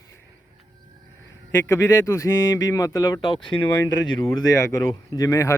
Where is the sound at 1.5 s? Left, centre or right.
Left.